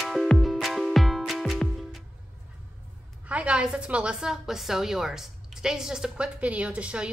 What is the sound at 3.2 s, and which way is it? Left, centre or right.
A woman's voice, centre.